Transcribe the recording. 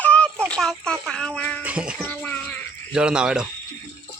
જળ ના હેડો.